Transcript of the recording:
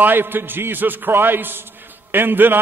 Life to Jesus Christ, and then